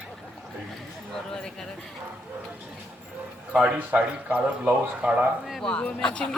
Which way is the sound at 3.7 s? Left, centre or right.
Right.